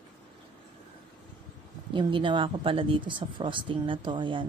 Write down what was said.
Yung ginawa ko pala dito sa frosting na to, ayan.